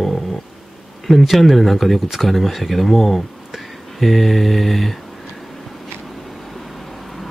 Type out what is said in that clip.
2チャンネルなんかでよく使われましたけども、